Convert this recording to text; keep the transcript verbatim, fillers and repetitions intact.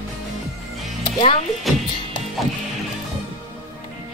양차.